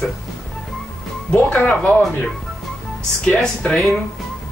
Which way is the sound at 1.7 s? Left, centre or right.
Left.